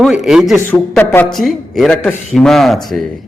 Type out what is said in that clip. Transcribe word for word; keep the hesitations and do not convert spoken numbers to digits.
এই যে সুখটা পাচ্ছি, এর একটা সীমা আছে।